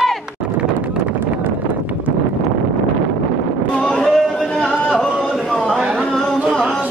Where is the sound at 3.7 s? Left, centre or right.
Left.